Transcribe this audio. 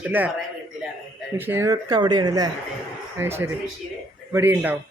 അല്ലേ? കുറേ വീട്ടിലാണ്. മെഷീനൊക്കെ അവിടെയാണ് അല്ലേ? അത് ശരി. മെഷീന് ഇവിടെ ഉണ്ടാവും.